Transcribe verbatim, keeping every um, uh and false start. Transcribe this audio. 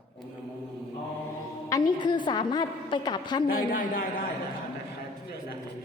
อันนี้คือสามารถไปกราบท่าน ได้ได้ได้ได้